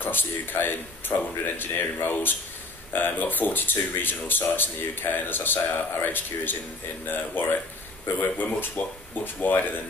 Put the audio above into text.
Across the UK in 1,200 engineering roles. We've got 42 regional sites in the UK, and as I say, our HQ is in Warwick. But we're much, much wider than